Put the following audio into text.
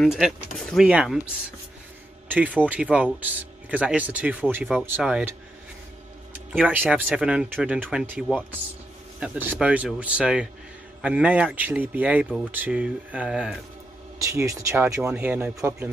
And at 3 amps, 240 volts, because that is the 240 volt side, you actually have 720 watts at the disposal. So I may actually be able to use the charger on here, no problem.